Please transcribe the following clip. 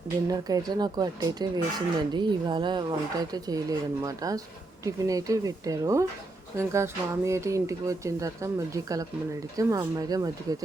డిన్నర్కి అయితే నాకు అట్టయితే వేసిందండి. ఇవాళ వంట అయితే చేయలేదన్నమాట, టిఫిన్ అయితే పెట్టారు. ఇంకా స్వామి అయితే ఇంటికి వచ్చిన తర్వాత మజ్జిగ కలపమని అడిగితే మా అమ్మ అయితే మజ్జిగ అయితే.